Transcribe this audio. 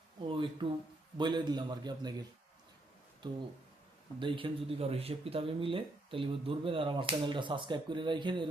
ও একটু বলে দিলাম আর কি আপনাকে। তো দেখেন যদি কারো হিসেব কিতাবে মিলে তাহলে ধরবেন, আর আমার চ্যানেলটা সাবস্ক্রাইব করে রাখেন।